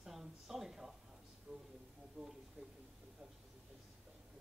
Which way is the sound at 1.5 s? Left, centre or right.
Centre.